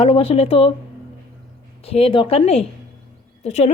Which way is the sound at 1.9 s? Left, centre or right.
Left.